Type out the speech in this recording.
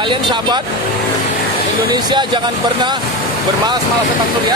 Kalian sahabat Indonesia jangan pernah bermalas-malasan Bang Nur ya.